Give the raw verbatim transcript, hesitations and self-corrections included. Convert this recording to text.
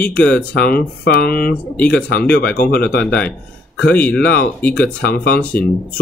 一个长方一个长六百公分的缎带，可以绕一个长方形。